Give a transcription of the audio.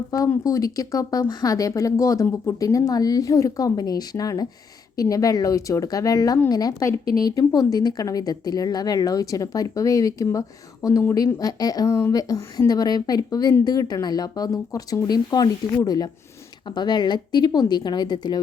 അപ്പം പൂരിക്കൊക്കെ ഒപ്പം അതേപോലെ ഗോതമ്പ് പുട്ടിന് നല്ലൊരു കോമ്പിനേഷനാണ്. പിന്നെ വെള്ളം ഒഴിച്ച് കൊടുക്കുക. വെള്ളം ഇങ്ങനെ പരിപ്പിനേറ്റും പൊന്തി നിൽക്കണ വിധത്തിലുള്ള വെള്ളം ഒഴിച്ചിട്ട് പരിപ്പ് വേവിക്കുമ്പോൾ ഒന്നും കൂടി എന്താ പറയുക, പരിപ്പ് വെന്ത് കിട്ടണമല്ലോ. അപ്പോൾ ഒന്നും കുറച്ചും കൂടിയും ക്വാണ്ടിറ്റി കൂടുമല്ലോ. അപ്പോൾ വെള്ളം ഇത്തിരി പൊന്തിക്കണ വിധത്തിൽ.